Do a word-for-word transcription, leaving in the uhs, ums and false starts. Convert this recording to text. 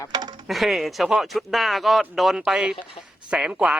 นี่เฉพาะชุดหน้าก็โดนไปแสนกว่า